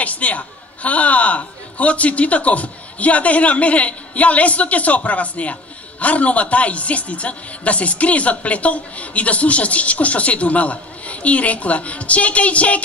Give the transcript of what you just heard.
С неа. Ха, хоци ти таков, ја де на мене, ја лесно ќе се оправа с неа. Арно ма таа изесница да се скрие зад плето и да слуша всичко што се думала. И рекла: чекај, чекај.